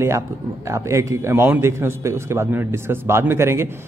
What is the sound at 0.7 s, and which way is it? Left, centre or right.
A man's voice, right.